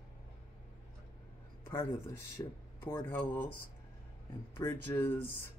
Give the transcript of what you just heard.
Part of the ship, portholes and bridges.